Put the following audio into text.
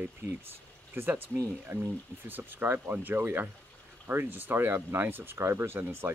Peepz, because that's me. I mean, if you subscribe on Joey, I already just started. I have 9 subscribers, and it's like